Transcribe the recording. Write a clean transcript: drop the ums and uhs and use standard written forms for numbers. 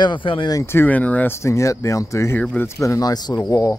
I haven't found anything too interesting yet down through here, but it's been a nice little walk.